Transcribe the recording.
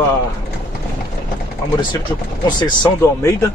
Ao município de Conceição do Almeida.